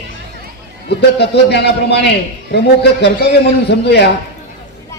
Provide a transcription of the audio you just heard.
बुद्ध तत्वज्ञानाप्रमाणे प्रमुख कर्तव्य म्हणून समजूया.